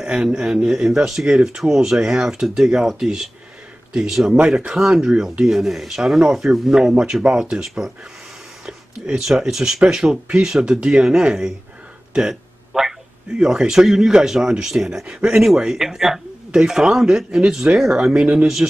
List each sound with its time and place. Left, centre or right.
0.0 s speech: centre
4.6 s speech: right
8.6 s speech: centre
12.1 s a sound: centre
13.4 s speech: centre